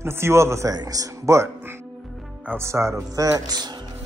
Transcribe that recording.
And a few other things. But outside of that,